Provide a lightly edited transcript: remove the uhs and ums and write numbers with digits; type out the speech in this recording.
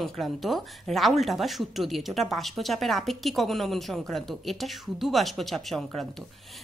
সংক্রান্ত, রাউল্ট আবার সূত্র দিয়েছে, ওটা বাষ্পচাপের আপেক্ষিক অবনমন সংক্রান্ত, এটা শুধু বাষ্পচাপ সংক্রান্ত।